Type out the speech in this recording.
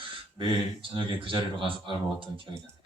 매일 저녁에 그 자리로 가서 밥을 먹었던 기억이 납니다.